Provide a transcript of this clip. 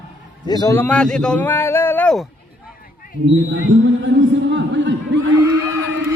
สีสมลงมาสีสมลงมาเร็วเร็ว เวตาคือมันยังไงลุยเสียมาไปไงไปไง